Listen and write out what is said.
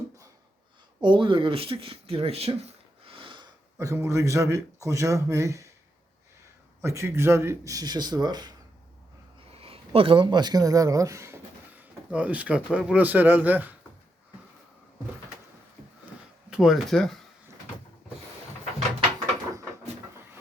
Oğluyla görüştük girmek için. Bakın burada güzel bir Koca Bey akü güzel bir şişesi var. Bakalım başka neler var. Daha üst kat var. Burası herhalde tuvaleti.